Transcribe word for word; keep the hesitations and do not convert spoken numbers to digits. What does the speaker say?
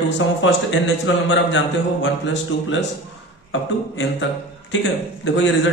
Sum of first n natural number आप जानते हो one plus two plus up to n तक, ठीक है। देखो ये रिजल्ट।